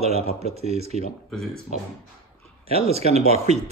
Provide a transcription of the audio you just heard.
Det här pappret i skrivaren. Precis. Eller så kan ni bara skita.